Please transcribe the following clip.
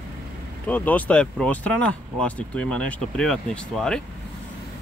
To dosta je prostrana, vlasnik tu ima nešto privatnih stvari.